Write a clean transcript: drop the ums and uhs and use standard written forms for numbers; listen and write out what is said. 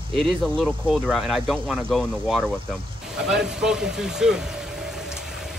It is a little colder out and I don't want to go in the water with them. I might have spoken too soon.